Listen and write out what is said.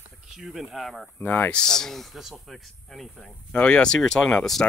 A Cuban hammer. Nice. That means this will fix anything. Oh yeah, I see what you're talking about, the